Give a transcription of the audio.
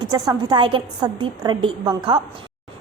മികച്ച സംവിധായകൻ സന്ദീപ് റെഡ്ഡി വങ്ക.